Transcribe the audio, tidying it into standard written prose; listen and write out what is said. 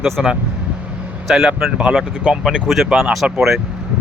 না। চাইলে আপনার ভালো একটা কোম্পানি খুঁজে পান আসার পরে।